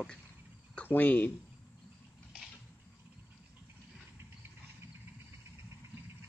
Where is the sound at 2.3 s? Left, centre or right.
Centre.